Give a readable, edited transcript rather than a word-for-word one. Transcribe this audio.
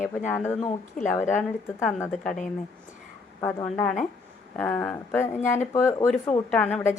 അപ്പോൾ ഞാനത് നോക്കിയില്ല, അവരാണ് എടുത്ത് തന്നത് കടയിൽ നിന്ന്. അപ്പോൾ അതുകൊണ്ടാണ്. അപ്പോൾ ഞാനിപ്പോൾ ഒരു ഫ്രൂട്ടാണ് ഇവിടെ.